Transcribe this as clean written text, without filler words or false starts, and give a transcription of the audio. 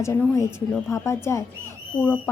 সাজানো হয়েছিল। ভাবা যায়, পুরো।